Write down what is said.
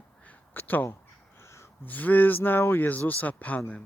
Kto wyznał Jezusa Panem.